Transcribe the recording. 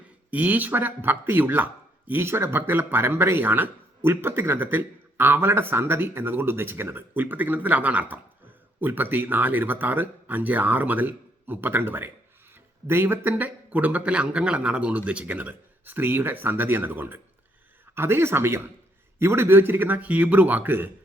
ഈശ്വര ഭക്തിയുള്ള പരമ്പരയാണ് ഉൽപ്പത്തി ഗ്രന്ഥത്തിൽ അവളുടെ സന്തതി എന്നതുകൊണ്ട് ഉദ്ദേശിക്കുന്നത്. ഉൽപ്പത്തി ഗ്രന്ഥത്തിൽ അതാണ് അർത്ഥം. ഉൽപ്പത്തി 4:26, 5:6 മുതൽ 32 വരെ ദൈവത്തിന്റെ കുടുംബത്തിലെ അംഗങ്ങൾ എന്നാണ് അതുകൊണ്ട് ഉദ്ദേശിക്കുന്നത്, സ്ത്രീയുടെ സന്തതി എന്നതുകൊണ്ട്. അതേസമയം ഇവിടെ ഉപയോഗിച്ചിരിക്കുന്ന ഹീബ്രു വാക്ക്